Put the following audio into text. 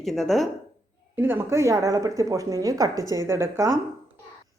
ഇനി നമുക്ക് ഈ അടയാളപ്പെടുത്തിയ പോർഷനിങ് കട്ട് ചെയ്തെടുക്കാം.